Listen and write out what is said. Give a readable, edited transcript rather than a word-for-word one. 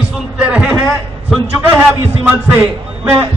सुनते रहे हैं, सुन चुके हैं अभी इसी मंच से। मैं।